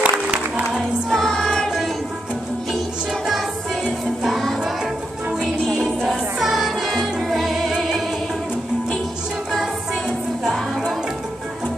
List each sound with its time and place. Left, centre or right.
0.0 s music: right
1.1 s music: centre
5.4 s music: centre